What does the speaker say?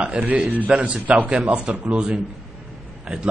ال balance بتاعه كام after closing؟ هيطلع.